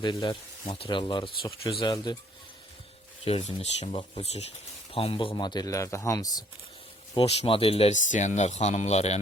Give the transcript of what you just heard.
Modellər, materialları çox gözəldir. Gördüyünüz kimi bax bu cür pambıq modellərdir hamısı. Boş modellər istəyənlər xanımlar, yəni.